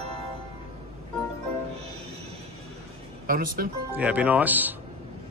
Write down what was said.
Bonus spin? Yeah, it'd be nice.